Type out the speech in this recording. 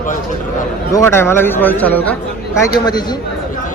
दोघा टायमाला 20-22 चालेल का? काय किंमत याची?